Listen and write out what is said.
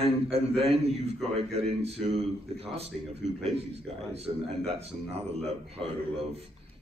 And then you've got to get into the casting of who plays these guys, and that's another hurdle of.